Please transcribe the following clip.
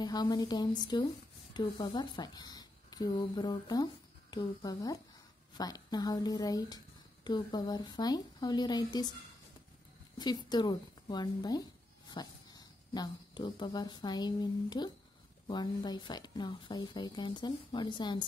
How many times 2? 2 power 5. Cube root of 2 power 5. Now how will you write 2 power 5? How will you write this? Fifth root 1 by 5. Now 2 power 5 into 1 by 5. Now 5 5 cancel. What is the answer?